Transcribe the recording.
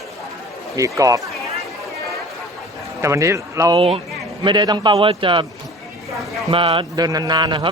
มีกรอบ แต่วันนี้เราไม่ได้ตั้งเป้าว่าจะมาเดินนานๆนะครับ